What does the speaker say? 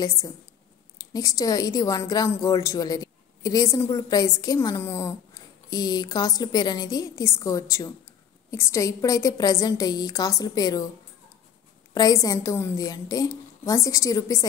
Next ఇది 1 gram gold jewellery. Reasonable ప్రైస్కే మనము ఈ కాసుల పేరు అనేది తీసుకోవచ్చు. నెక్స్ట్ ఇప్పుడైతే ప్రజెంట్ ఈ కాసుల పేరు ప్రైస్ ఎంత ఉంది అంటే 160 రూపీస్.